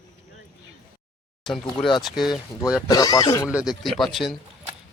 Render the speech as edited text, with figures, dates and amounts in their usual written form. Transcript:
পুকুরে আজকে 2000 টাকা পাস মূল্যে দেখতেই পাচ্ছেন।